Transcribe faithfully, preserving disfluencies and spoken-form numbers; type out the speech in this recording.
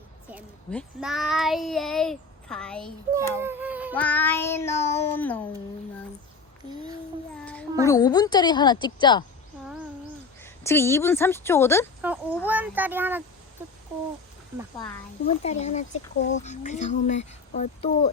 왜? 나의 발정. Why no no no. 우리 오 분짜리 하나 찍자. 지금 이 분 삼십 초거든? 그럼 오 분짜리 하나 찍고, 오 분짜리 하나 찍고 그 다음에 어, 또.